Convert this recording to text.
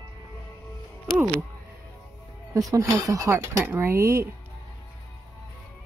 Ooh, this one has a heart print, right?